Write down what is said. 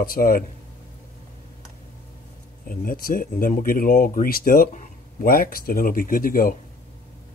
Outside. And that's it. And then we'll get it all greased up, waxed, and it'll be good to go.